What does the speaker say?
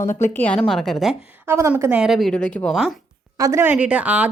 ഒന്ന് ക്ലിക്ക് ചെയ്യാനും മറക്കരുതേ. അപ്പോൾ നമുക്ക് നേരെ വീഡിയോയിലേക്ക് പോവാം. അതിന് വേണ്ടിയിട്ട് ആദ്യം